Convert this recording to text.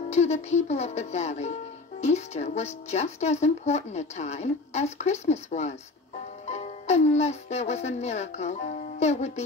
To the people of the valley, Easter was just as important a time as Christmas was. Unless there was a miracle, there would be